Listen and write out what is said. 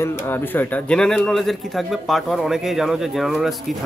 বিষয়টা জেনারেল নলেজের কি থাকবে পার্ট 1, অনেকেই জানো যে জেনারেল নলেজ কী।